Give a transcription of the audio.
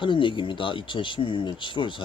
하는 얘기입니다. 2016년 7월 4일.